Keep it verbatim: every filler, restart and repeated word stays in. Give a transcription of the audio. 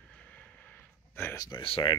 That is nice. Sorry.